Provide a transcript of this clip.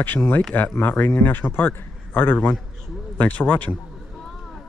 Action Lake at Mount Rainier National Park. All right, everyone. Thanks for watching.